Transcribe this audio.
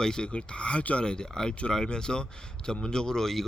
있어요. 그걸 다 할 줄 알아야 돼. 알 줄 알면서 전문적으로.